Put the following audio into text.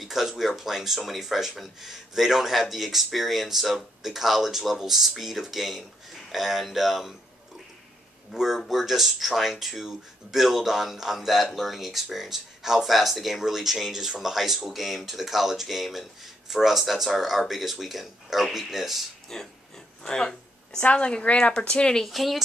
Because we are playing so many freshmen, they don't have the experience of the college level speed of game. And we're just trying to build on that learning experience, how fast the game really changes from the high school game to the college game. And for us, that's our biggest weakness. Yeah. Well, sounds like a great opportunity. Can you